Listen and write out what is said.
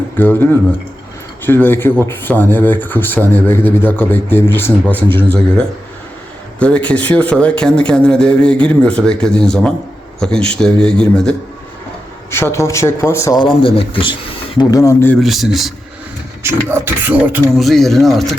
Gördünüz mü? Siz belki 30 saniye, belki 40 saniye, belki de bir dakika bekleyebilirsiniz basıncınıza göre. Böyle kesiyorsa ve kendi kendine devreye girmiyorsa beklediğin zaman, bakın hiç devreye girmedi. Shut off check valve sağlam demektir. Buradan anlayabilirsiniz. Şimdi artık su hortumumuzu yerine artık.